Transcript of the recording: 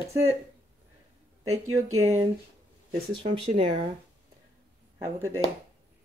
That's it. Thank you again. This is from Shanera. Have a good day.